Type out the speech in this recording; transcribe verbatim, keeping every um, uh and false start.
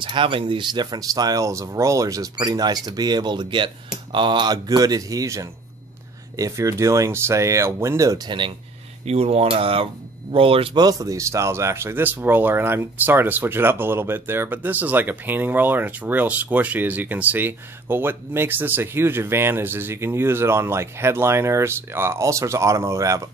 Having these different styles of rollers is pretty nice to be able to get uh, a good adhesion. If you're doing, say, a window tinting, you would want to rollers both of these styles actually. This roller, and I'm sorry to switch it up a little bit there, but this is like a painting roller and it's real squishy, as you can see. But what makes this a huge advantage is you can use it on like headliners, uh, all sorts of automotive